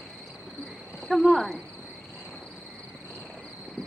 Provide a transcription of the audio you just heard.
Come on.